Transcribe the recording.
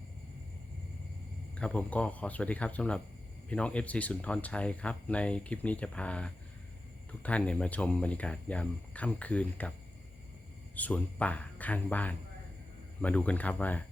ครับผมก็ขอสวัสดีครับสำหรับพี่น้อง FC สุนทรชัยครับ ในคลิปนี้จะพา ทุกท่านเนี่ยมาชมบรรยากาศยามค่ำคืนกับ สวนป่าข้างบ้าน มาดูกันครับว่า